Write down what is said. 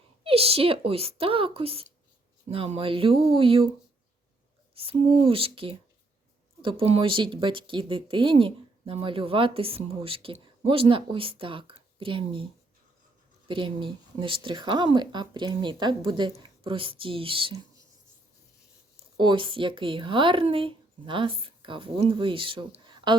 І ще ось так ось намалюю смужки. Допоможіть батьки дитині намалювати смужки. Можна ось так, прямі, прямі, не штрихами, а прямі. Так буде простіше. Ось який гарний у нас кавун вийшов.